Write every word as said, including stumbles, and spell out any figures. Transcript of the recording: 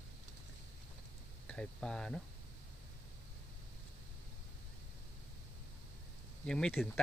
ไข่ปลาเนาะ ยังไม่ถึง